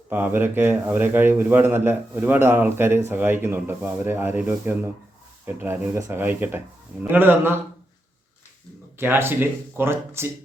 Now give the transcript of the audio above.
അപ്പോൾ അവരെക്കാൾ ഒരുപാട് നല്ല ഒരുപാട് ആൾക്കാർ സഹായിക്കുന്നുണ്ട്. അപ്പോൾ അവരെ ആരെങ്കിലുമൊക്കെ ഒന്ന് കേട്ടിട്ട് ആരെങ്കിലുമൊക്കെ സഹായിക്കട്ടെ. നിങ്ങൾ തന്ന ക്യാഷിൽ കുറച്ച്.